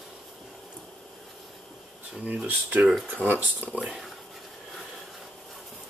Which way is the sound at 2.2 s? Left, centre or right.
Right.